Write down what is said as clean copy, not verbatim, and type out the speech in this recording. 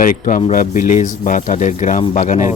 একটু আমরা ভিলেজ বা তাদের গ্রাম বাগানের।